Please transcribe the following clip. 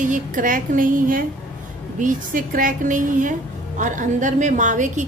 ये क्रैक नहीं है, बीच से क्रैक नहीं है और अंदर में मावे की।